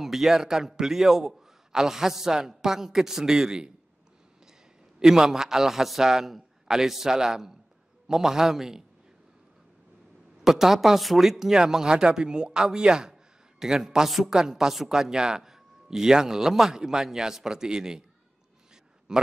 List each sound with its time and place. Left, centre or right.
0.0 s a man's voice: centre
5.0 s a man's voice: centre
10.4 s a man's voice: centre
13.1 s a sound: centre
14.0 s a woman's voice: centre
14.3 s a man's voice: centre
19.1 s a man's voice: centre